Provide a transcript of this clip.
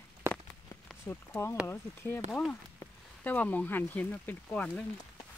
สุดคลองแล้ว สิเทบ่ แต่ว่าหม่องหั้นเห็นว่าเป็นก้อนเลยนี่